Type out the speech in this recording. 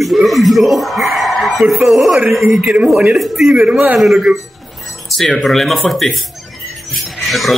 Weón, no. Por favor, y queremos banear a Steve, hermano. Lo que... Sí, el problema fue Steve. El problema.